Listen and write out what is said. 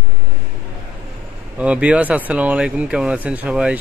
Viewers, আসসালামু আলাইকুম, কেমন আছেন সবাই?